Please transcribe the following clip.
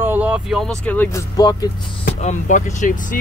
All off, you almost get like this bucket shaped seat.